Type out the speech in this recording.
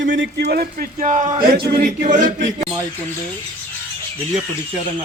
മിനുക്കി വെളുപ്പിക്കാൻ കൊണ്ട് വലിയ പ്രതിഷേധങ്ങൾ.